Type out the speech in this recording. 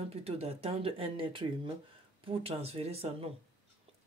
Plutôt d'attendre un être humain pour transférer ça, non.